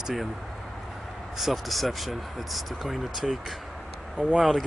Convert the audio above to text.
And self-deception. It's going to take a while to get.